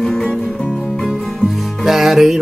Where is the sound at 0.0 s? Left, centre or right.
Centre.